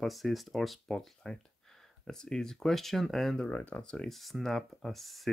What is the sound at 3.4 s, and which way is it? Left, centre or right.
Speech, left.